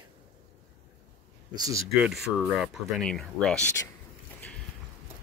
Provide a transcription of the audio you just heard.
This is good for preventing rust.